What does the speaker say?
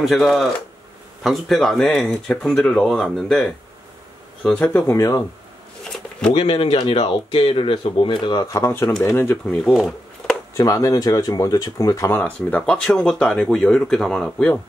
제가 방수팩 안에 제품들을 넣어놨는데 우선 살펴보면 목에 매는 게 아니라 어깨를 해서 몸에다가 가방처럼 매는 제품이고, 지금 안에는 제가 지금 먼저 제품을 담아놨습니다. 꽉 채운 것도 아니고 여유롭게 담아놨고요.